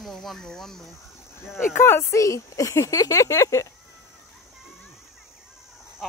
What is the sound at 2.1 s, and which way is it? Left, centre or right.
Speech, left.